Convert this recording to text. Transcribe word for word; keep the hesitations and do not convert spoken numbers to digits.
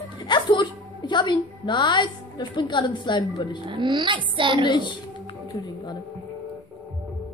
Er ist tot. Ich hab ihn. Nice. Da springt gerade ein Slime über dich. Nice. Und ich töte ihn gerade.